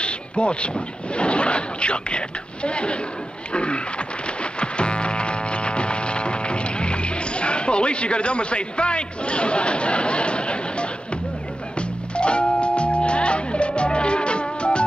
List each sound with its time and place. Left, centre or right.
0.0 s speech: left
3.5 s a sound: left
4.4 s music: left
12.2 s music: left